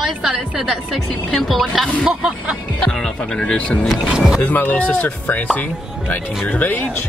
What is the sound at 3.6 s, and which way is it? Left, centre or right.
Speech, left.